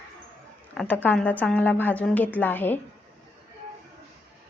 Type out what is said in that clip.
आता कांदा चांगला भाजून घेतला आहे.